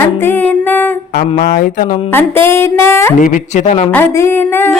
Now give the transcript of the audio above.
అంతేనా? అమ్మాయితనం. అంతేనా? నీ పిచ్చితనం. అదేనా?